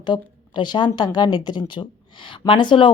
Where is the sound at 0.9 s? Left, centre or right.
Left.